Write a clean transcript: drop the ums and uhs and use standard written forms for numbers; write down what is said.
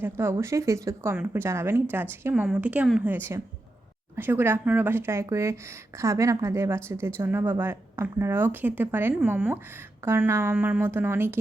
থাকলে অবশ্যই ফেসবুকে কমেন্ট করে জানাবেন যে আজকে মোমোটি কেমন হয়েছে। আশা করি আপনারা বাসায় ট্রাই করে খাবেন আপনাদের বাচ্চাদের জন্য, বা আপনারাও খেতে পারেন মোমো, কারণ আমার মতন অনেকেই।